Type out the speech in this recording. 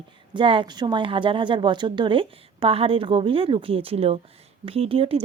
যা একসময় হাজার হাজার বছর ধরে পাহাড়ের গভীরে লুকিয়েছিল। ভিডিওটি।